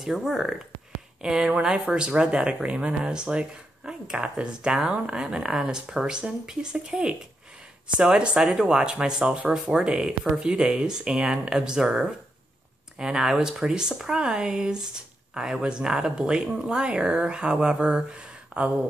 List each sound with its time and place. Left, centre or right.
0.0 s speech: centre; by 18.9 s right